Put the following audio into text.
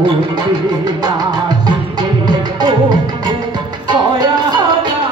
কোনদিন আসিবে বন্ধু?